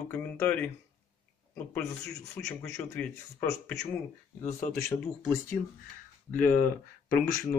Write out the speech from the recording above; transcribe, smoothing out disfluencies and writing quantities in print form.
Комментарий. Вот, пользуясь случаем, хочу ответить. Спрашивают, почему недостаточно двух пластин для промышленного.